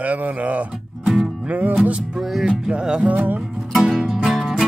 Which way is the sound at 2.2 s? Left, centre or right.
Centre.